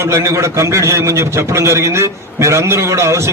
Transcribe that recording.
అన్ని కూడా కంప్లీట్ చేయమని చెప్పి చెప్పడం జరిగింది. మీరందరూ కూడా హౌసింగ్.